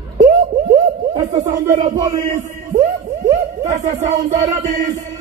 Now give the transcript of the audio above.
That's the sound of the police. That's the sound of the beast.